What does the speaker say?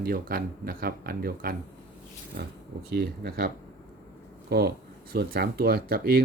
เดียวกันนะครับ อันเดียวกัน โอเคนะครับ ก็ส่วน 3 ตัวจับเอง